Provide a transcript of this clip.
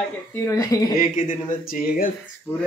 तीन हो जाएंगे। एक ही दिन में चाहिए पूरे।